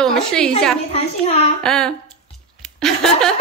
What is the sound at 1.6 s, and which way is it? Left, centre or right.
Speech, centre.